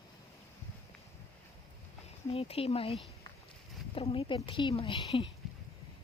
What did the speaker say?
นี่ที่ใหม่ ตรงนี้เป็นที่ใหม่